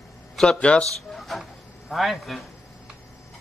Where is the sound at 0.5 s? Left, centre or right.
Centre.